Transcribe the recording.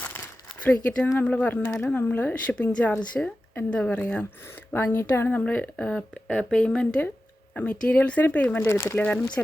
Free kit എന്ന് നമ്മൾ പറഞ്ഞാലും നമ്മൾ ഷിപ്പിംഗ് ചാർജ് എന്താ പറയുക വാങ്ങിയിട്ടാണ് നമ്മൾ പേയ്മെൻറ്റ്, മെറ്റീരിയൽസിന് പേയ്മെൻറ്റ് എടുത്തിട്ടില്ല. കാരണം.